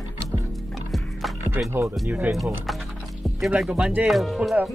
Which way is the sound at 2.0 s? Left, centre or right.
Right.